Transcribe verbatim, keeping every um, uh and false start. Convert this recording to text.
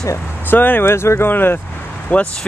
Yeah. So anyways, we're going to Westfield.